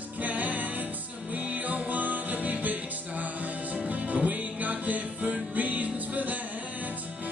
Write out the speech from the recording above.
Cats, and we all want to be big stars, but we got different reasons for that.